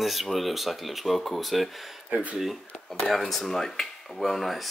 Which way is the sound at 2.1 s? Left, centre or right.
Right.